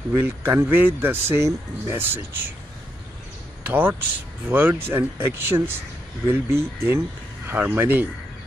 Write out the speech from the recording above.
will convey the same message. Thoughts, words and actions will be in harmony.